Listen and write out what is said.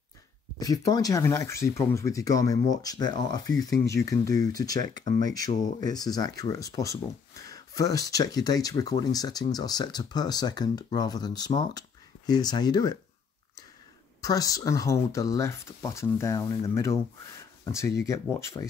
If you find you're having accuracy problems with your Garmin watch, there are a few things you can do to check and make sure it's as accurate as possible. First, check your data recording settings are set to per second rather than smart. Here's how you do it. Press and hold the left button down in the middle until you get watch face.